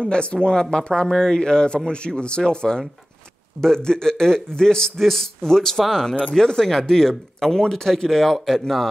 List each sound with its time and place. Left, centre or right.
0.0 s speech: left; by 8.8 s centre